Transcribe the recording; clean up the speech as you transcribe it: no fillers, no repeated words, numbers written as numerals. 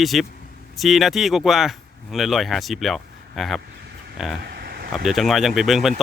44 นาทีกว่าๆเลย150แล้วนะครับ ครับเดี๋ยวจังหน่อยยังไปเบิ่งเพิ่น